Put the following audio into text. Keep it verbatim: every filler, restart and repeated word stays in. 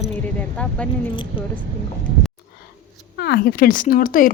ನೀರಿದೆ ಅಂತ. ಬನ್ನಿ, ನಿಮಗೆ ತೋರಿಸ್ತೀನಿ. ಹಾಗೆ ಫ್ರೆಂಡ್ಸ್, ನೋಡ್ತಾ.